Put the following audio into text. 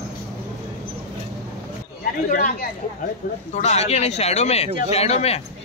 थोड़ा आगे नहीं, शैडो में, शैडो में।